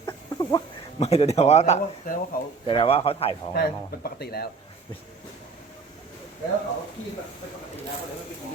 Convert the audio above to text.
ไม่แต่ว่า แสดงว่าเขา แต่ว่าเขาถ่ายท้อง ใช่ แล้ว เป็นปกติแล้ว แล้วเขาขี้แบบเป็นปกติแล้วก็เลยไม่ไป